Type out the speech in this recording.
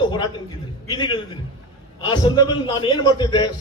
ಹೋರಾಟ ನಿಂತಿದ್ರಿ, ಬೀದಿಗಿಳಿದ್ರಿ. ಆ ಸಂದರ್ಭದಲ್ಲಿ ನಾನು ಏನ್ ಮಾಡ್ತಿದ್ದೆ?